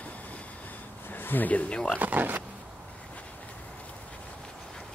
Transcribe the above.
I'm gonna get a new one.